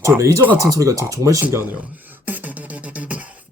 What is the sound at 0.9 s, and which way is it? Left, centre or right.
Speech, right.